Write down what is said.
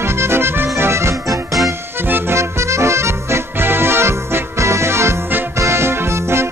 (no speech)